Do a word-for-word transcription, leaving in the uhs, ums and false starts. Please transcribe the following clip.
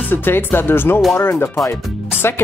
Necessitates that there's no water in the pipe. Second,